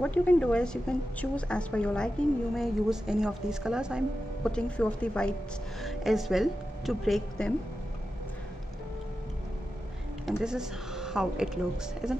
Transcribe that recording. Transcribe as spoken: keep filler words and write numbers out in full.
What you can do is you can choose as per your liking. You may use any of these colors. I'm putting few of the whites as well to break them, and this is how it looks, isn't